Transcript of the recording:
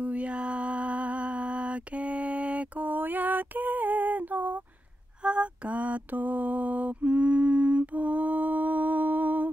やけこやけの赤とんぼ。